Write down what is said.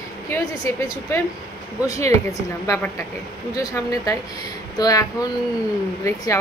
কী হয়েছে, চেপে চুপে বসিয়ে রেখেছিলাম ব্যাপারটাকে, পুজোর সামনে তাই। তো এখন দেখছি।